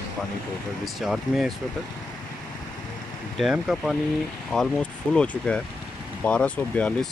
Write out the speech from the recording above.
पानी total discharge में है इस वक्त। डैम का पानी ऑलमोस्ट फुल हो चुका है, 1242।